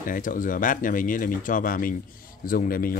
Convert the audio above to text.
Đấy, chậu rửa bát nhà mình ấy là mình cho vào mình dùng để mình.